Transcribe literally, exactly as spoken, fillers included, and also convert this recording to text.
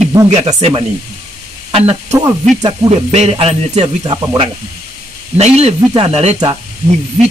Bunge atasema nini? Anatoa vita kule mbele, ananiletea vita hapa Murang'a, na ile vita analeta ni vita.